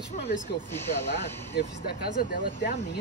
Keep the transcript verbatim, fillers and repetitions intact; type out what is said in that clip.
Última vez que eu fui pra lá, eu fiz da casa dela até a minha.